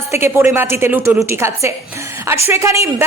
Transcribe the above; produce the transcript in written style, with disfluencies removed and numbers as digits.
থেকে পড়ে মাটিতে লুটোলুটি খাচ্ছে। আর সেখানেই।